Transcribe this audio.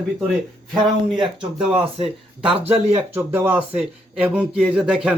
ভিতরে ফেরাউনি এক চোখ দেওয়া আছে, দারজালি এক চোখ দেওয়া আছে, এবং কি এই যে দেখেন।